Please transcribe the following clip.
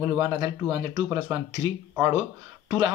One राख्दाखेरि 2 1 2 plus 1 3 odd हो। Two राखौँ।